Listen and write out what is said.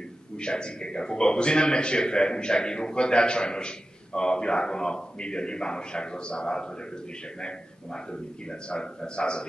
Újságcikkekkel foglalkozni, nem megsértve újságírókat, de hát sajnos a világon a média nyilvánosság az azzá vált, hogy a közléseknek ma már több mint 90%